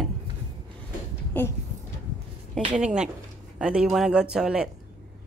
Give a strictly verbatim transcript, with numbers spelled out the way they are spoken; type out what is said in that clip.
Hey, here's your knick-knack. Oh, do you wanna go to toilet?